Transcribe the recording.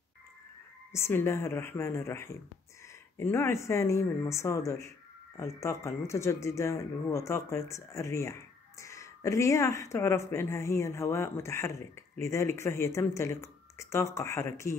بسم الله الرحمن الرحيم. النوع الثاني من مصادر الطاقة المتجددة اللي هو طاقة الرياح. الرياح تعرف بأنها هي الهواء متحرك، لذلك فهي تمتلك طاقة حركية.